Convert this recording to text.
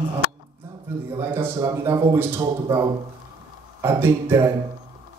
Not really. Like I said, I mean, I've always talked about, I think that